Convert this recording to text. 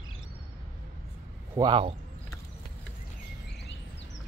Wow.